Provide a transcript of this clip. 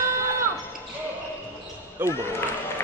Oh,